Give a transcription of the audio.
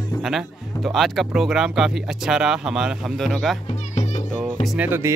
है ना। तो आज का प्रोग्राम काफ़ी अच्छा रहा हमारा, हम दोनों का। तो इसने तो दी।